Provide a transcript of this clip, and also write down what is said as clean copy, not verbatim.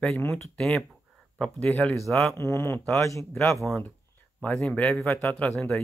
Perde muito tempo para poder realizar uma montagem gravando. Mas em breve vai estar trazendo aí.